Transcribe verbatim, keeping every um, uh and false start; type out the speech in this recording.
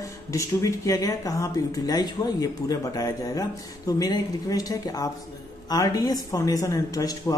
Distribute किया गया, कहाँ पे यूटिलाइज हुआ, ये पूरा बताया जाएगा। तो मेरा एक रिक्वेस्ट है कि आप R D S foundation and trust को।